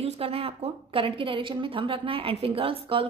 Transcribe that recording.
Use करना है आपको, करंट की डायरेक्शन में थंब रखना है and fingers curl.